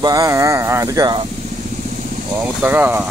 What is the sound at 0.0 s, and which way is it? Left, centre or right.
Speech, centre.